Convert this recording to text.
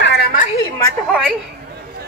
તારામાં હિંમત હોય.